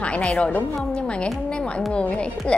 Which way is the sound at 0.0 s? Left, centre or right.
Left.